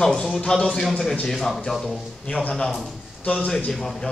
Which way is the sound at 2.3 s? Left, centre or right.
Left.